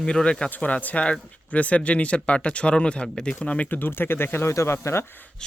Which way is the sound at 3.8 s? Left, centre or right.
Left.